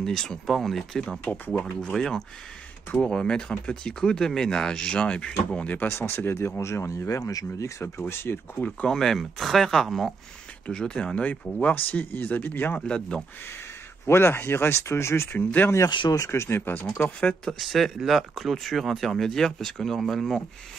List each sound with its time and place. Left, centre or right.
0.0 s speech: centre
1.2 s speech: left
1.6 s speech: centre
5.9 s speech: left
8.0 s speech: left
8.8 s speech: centre
9.8 s speech: centre
10.7 s speech: centre
11.6 s speech: left
12.8 s speech: centre
14.0 s speech: left
15.3 s speech: left
15.7 s speech: left
17.5 s speech: centre